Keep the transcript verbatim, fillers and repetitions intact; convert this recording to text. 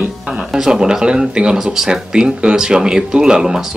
Sama, sangat mudah, kalian tinggal masuk setting ke Xiaomi itu, lalu masuk.